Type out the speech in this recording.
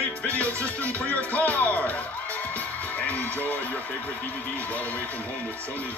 Video system for your car. Enjoy your favorite DVDs while away from home with Sony's.